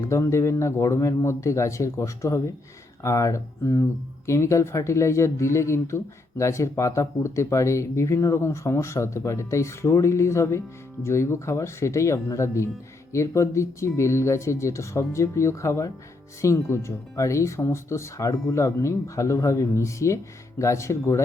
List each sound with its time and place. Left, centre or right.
0.1 s speech: left